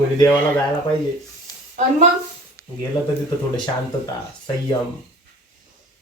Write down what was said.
म्हणजे देवाला जायला पाहिजे. आणि मग? गेलं तर तिथं थोडं शांतता, संयम.